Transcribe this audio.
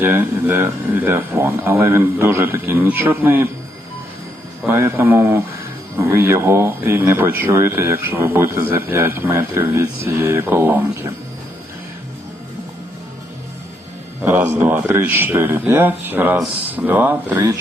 Йде фон. Але він дуже такий нечутний, поэтому ви його і не почуєте, якщо ви будете за 5 метрів від цієї колонки. Раз, два, три, чотири, п'ять. Раз, два, три.